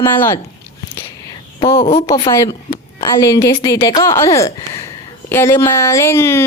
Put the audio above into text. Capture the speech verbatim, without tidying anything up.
มาหลอด โปรโปรไฟล์อาเลนเทสดีแต่ก็เอาเถอะ อย่าลืมมาเล่น